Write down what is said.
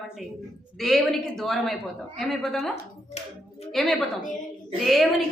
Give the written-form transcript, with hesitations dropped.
అంటే దేవునికి దూరం అయిపోతాం. ఏమైపోతాము? ఏమైపోతాం? దేవునికి.